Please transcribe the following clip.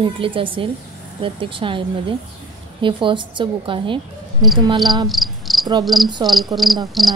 भेटलीच असेल प्रत्येक शाळेमध्ये. हे फर्स्टचं बुक आहे. मी तुम्हाला प्रॉब्लेम सॉल्व करून दाखवणार.